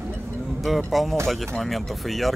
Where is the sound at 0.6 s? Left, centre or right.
Centre.